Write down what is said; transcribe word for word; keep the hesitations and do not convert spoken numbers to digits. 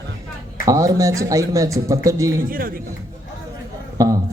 ಆರು ಮ್ಯಾಚ್, ಐದು ಮ್ಯಾಚ್, ಪತ್ತೊಂಜಿ. ಹಾ.